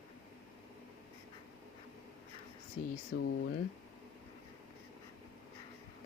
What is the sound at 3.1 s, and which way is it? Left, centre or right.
Speech, left.